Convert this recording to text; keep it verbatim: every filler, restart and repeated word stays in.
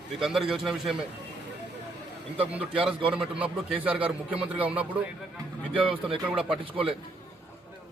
మీకు అందరికీ తెలిసిన విషయమే. ఇంతకుముందు టీఆర్ఎస్ గవర్నమెంట్ ఉన్నప్పుడు, కేసీఆర్ గారు ముఖ్యమంత్రిగా ఉన్నప్పుడు విద్యా వ్యవస్థను ఎక్కడ కూడా పట్టించుకోలే.